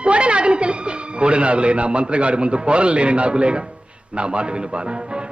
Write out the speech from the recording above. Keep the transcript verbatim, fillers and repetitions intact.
కోడనాగని తెలుసుకో. కోడి నాగులైనా మంత్రగాడి ముందు కోరలు లేని నాగులేగా. నా మాట విను బాల.